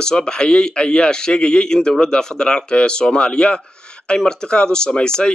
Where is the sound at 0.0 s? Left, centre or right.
Centre.